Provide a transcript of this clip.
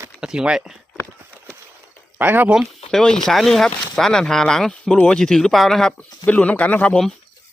ก็ทิ้งไว้ ไปครับผมไปเบิ่งอีกสายหนึงครับสายนันหาหลังบ่รู้ว่าสิถือหรือเปล่านะครับเป็นหลุนน้ำกันนะครับผม